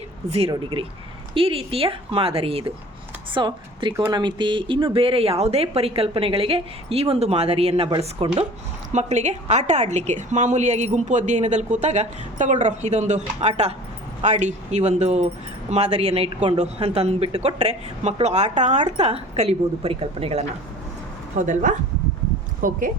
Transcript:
0 degree. ಈ ರೀತಿಯ ಮಾದರಿ ಇದು. ಸೊ ತ್ರಿಕೋನಮಿತಿ, ಇನ್ನು ಬೇರೆ ಯಾವುದೇ ಪರಿಕಲ್ಪನೆಗಳಿಗೆ ಈ ಒಂದು ಮಾದರಿಯನ್ನು ಬಳಸ್ಕೊಂಡು ಮಕ್ಕಳಿಗೆ ಆಟ ಆಡಲಿಕ್ಕೆ, ಮಾಮೂಲಿಯಾಗಿ ಗುಂಪು ಅಧ್ಯಯನದಲ್ಲಿ ಕೂತಾಗ ತಗೊಳ್ರೋ ಇದೊಂದು ಆಟ ಆಡಿ ಈ ಒಂದು ಮಾದರಿಯನ್ನು ಇಟ್ಕೊಂಡು ಅಂತಂದ್ಬಿಟ್ಟು ಕೊಟ್ಟರೆ ಮಕ್ಕಳು ಆಟ ಆಡ್ತಾ ಕಲಿಬೋದು ಪರಿಕಲ್ಪನೆಗಳನ್ನು, ಹೌದಲ್ವಾ? ಓಕೆ.